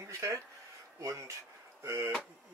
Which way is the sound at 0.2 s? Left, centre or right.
Right.